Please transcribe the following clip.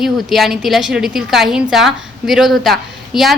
होती आणि तिला शिर्डीतील काहींचा विरोध होता. या.